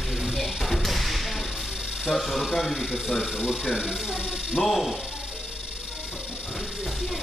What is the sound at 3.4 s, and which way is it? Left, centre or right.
Speech, centre.